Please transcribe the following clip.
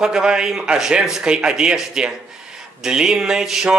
Поговорим о женской одежде. Длинная черная.